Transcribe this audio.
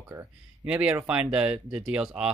You may be able to find the deals off.